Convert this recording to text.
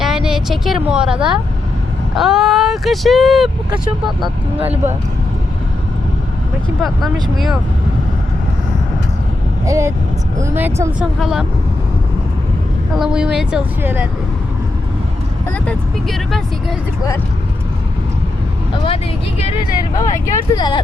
Yani çekerim o arada. Aa, kaşım. Kaşımı patlattım galiba. Bakayım patlamış mı? Yok. Evet, uyumaya çalışan halam. Halam uyumaya çalışıyor herhalde. Zaten tipin görünmez ki, gözlük var. Ama annemki görünür. Baba gördüler.